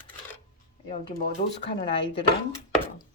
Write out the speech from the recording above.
여기 뭐 노숙하는 아이들은.